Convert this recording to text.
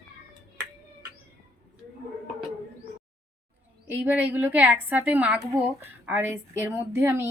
এইবার এগুলোকে একসাথে মাখবো, আর এর মধ্যে আমি